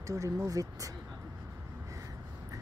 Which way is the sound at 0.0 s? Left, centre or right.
Right.